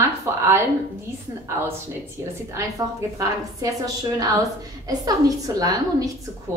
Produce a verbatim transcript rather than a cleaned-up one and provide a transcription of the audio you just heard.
Mag vor allem diesen Ausschnitt hier. Das sieht einfach getragen sehr, sehr schön aus. Es ist auch nicht zu lang und nicht zu kurz.